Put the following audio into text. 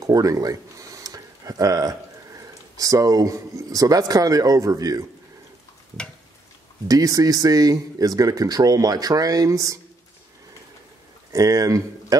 Accordingly. So that's kind of the overview. DCC is going to control my trains, and